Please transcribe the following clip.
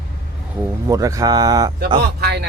โหหมดราคา เฉพาะภายใน